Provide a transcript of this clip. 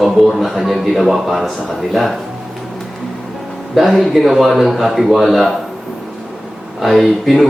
Pabor na kanyang ginawa para sa kanila. Dahil ginawa ng katiwala ay